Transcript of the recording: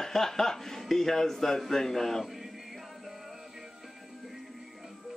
He has that thing now.